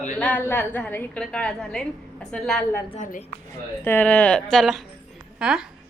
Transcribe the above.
लाल लाल झालं, इकडं काळा झालंय, असं लाल लाल झालंय. तर चला हा.